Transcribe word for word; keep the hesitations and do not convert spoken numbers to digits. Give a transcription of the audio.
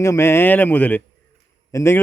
മേലെ മുതൽ എന്തെങ്കിലും.